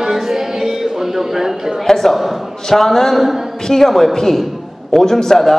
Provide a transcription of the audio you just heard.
His pee on the blanket. 해석. 샤는 pee가 뭐예요? Pee. 오줌 싸다.